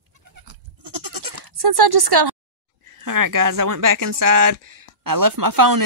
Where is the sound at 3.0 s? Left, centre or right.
Right.